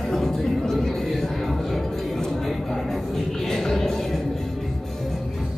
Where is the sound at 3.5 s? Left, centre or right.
Centre.